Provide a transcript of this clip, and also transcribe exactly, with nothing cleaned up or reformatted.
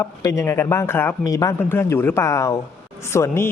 เป็นยังไงกันบ้างครับ มีบ้านเพื่อนๆอยู่หรือเปล่า ส่วนนี่